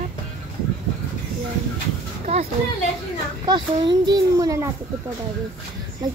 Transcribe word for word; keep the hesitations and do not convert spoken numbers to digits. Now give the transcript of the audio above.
Yan. Kaso, kaso hindi muna natin ito gagawin.